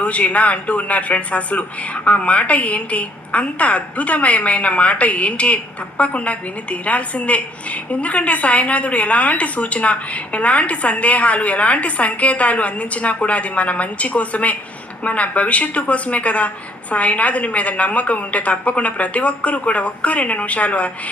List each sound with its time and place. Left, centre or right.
0.0 s a woman's voice: left